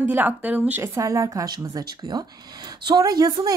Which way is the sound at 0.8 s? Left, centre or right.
Right.